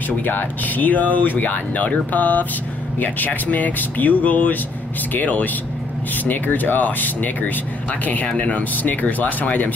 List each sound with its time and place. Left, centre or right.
0.2 s speech: left